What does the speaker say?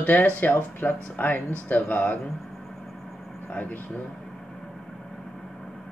Der ist ja auf Platz 1, der Wagen. Sage ich nur.